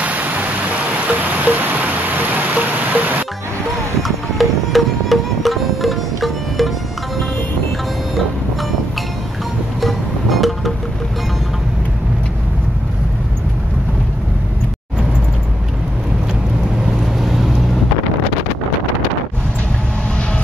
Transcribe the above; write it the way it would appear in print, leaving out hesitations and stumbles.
(no speech)